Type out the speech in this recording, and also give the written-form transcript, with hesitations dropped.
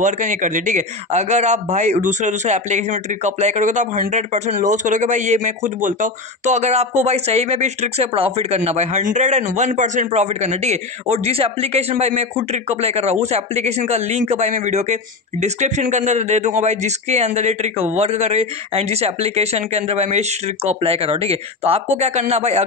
Work नहीं करती, ठीक है। अगर आप भाई दूसरे दूसरे एप्लीकेशन में ट्रिक अप्लाई करोगे तो आप 100% लॉस करोगे भाई, ये मैं खुद बोलता हूँ। तो अगर आपको भाई सही में भी इस ट्रिक से प्रॉफिट करना भाई 101% प्रॉफिट करना, ठीक है। और जिस एप्लीकेशन भाई मैं खुद ट्रिक अप्लाई कर रहा हूँ उस एप्लीकेशन का लिंक भाई मैं वीडियो के डिस्क्रिप्शन के अंदर दे दूंगा भाई, जिसके अंदर ये ट्रिक वर्क कर रही है एंड जिस एप्लीकेशन के अंदर भाई मैं इस ट्रिक को अप्लाई कर रहा हूँ, ठीक है। तो आपको क्या करना भाई,